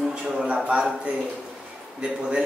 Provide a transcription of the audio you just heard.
Mucho la parte de poder.